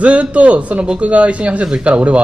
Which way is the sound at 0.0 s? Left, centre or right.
Right.